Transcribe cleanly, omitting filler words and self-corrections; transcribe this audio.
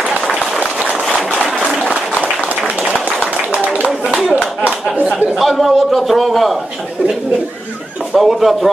Mas uma outra trova. Uma outra trova.